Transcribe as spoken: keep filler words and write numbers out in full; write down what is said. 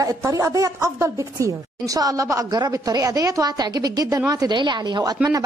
الطريقة ديت أفضل بكتير. ان شاء الله بقى تجربي الطريقة ديت وهتعجبك جدا وهتدعي لي عليها، وأتمنى.